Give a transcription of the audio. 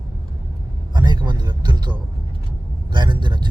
అనేక మంది వ్యక్తులతో దైనందిన.